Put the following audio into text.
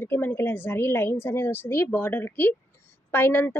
మనకి ఇలా జరీ లైన్స్ అనేది వస్తుంది బార్డర్కి. పైనంతా.